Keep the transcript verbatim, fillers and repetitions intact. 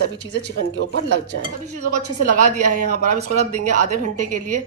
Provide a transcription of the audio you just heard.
सभी चीज़ें चिकन के ऊपर लग जाएं। सभी चीज़ों को अच्छे से लगा दिया है यहाँ पर। अब इसको रख देंगे आधे घंटे के लिए।